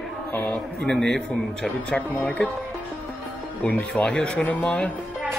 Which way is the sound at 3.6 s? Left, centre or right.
Centre.